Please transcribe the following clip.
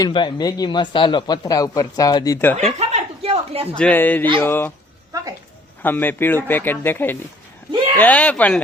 ભાઈ, મેગી મસાલો પથરા ઉપર ચા દીધો હે. ખબર તું કેવો ક્લેશ. જય રહ્યો. પકડ. અમે પીળું પેકેટ દેખાય નહીં એ પણ.